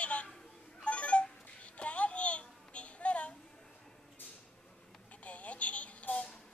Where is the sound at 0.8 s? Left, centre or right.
Left.